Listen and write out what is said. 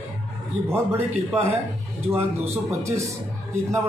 ये बहुत बड़ी कृपा है जो आज 225 इतना।